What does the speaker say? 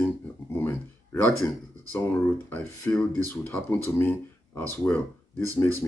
Moment. Reacting, someone wrote, "I feel this would happen to me as well. This makes me